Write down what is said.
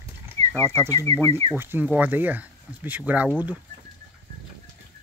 Ela tá tudo bom de ostinho engorda aí, ó. Os bichos graúdos.